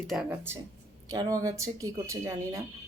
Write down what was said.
আগাচ্ছে। কেন আগাচ্ছে, কী করছে জানি না।